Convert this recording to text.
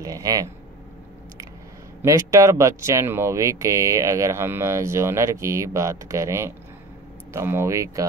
हैं। Mister Bachchan movie के अगर हम जोनर की बात करें तो मूवी का।